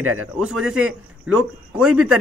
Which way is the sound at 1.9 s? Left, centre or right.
Right.